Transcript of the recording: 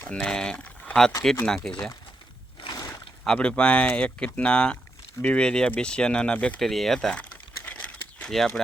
અને 7 કીટ નાખી છે. આપણી પાસે એક કીટના બિવેરિયા બેસિયાનાના બેક્ટેરિયા હતા, જે આપણે.